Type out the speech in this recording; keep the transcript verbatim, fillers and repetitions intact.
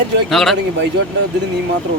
നോക്കടാ. തുടങ്ങി ബൈജോട്ടിന്റെ ഇതിൽ നീ മാത്രമേ.